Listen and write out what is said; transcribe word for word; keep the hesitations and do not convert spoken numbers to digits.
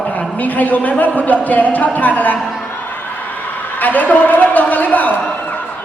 ทานมีใครรู้ไหมว่าคุณยองแจเขาชอบทานอะไร อ่ะเดี๋ยวดูนะว่าตรงกันหรือเปล่า